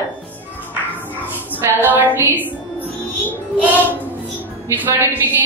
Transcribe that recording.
Spell the word, please. G A T. Which word it became?